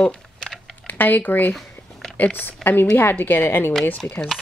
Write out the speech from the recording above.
I agree. We had to get it anyways because